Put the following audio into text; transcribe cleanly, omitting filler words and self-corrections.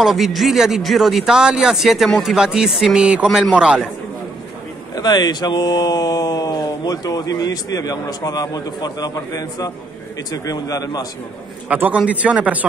Vigilia di Giro d'Italia, siete motivatissimi, com'è il morale? Dai, siamo molto ottimisti, abbiamo una squadra molto forte alla partenza e cercheremo di dare il massimo. La tua condizione personale?